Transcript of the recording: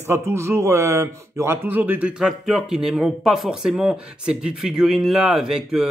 Il y aura toujours des détracteurs qui n'aimeront pas forcément ces petites figurines-là avec